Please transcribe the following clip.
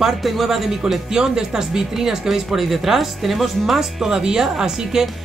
Parte nueva de mi colección, de estas vitrinas que veis por ahí detrás. Tenemos más todavía, así que